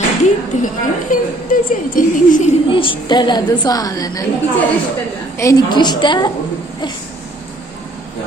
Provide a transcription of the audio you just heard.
ഇഷ്ടമല്ലാത്ത സാധനം എനിക്കിഷ്ട.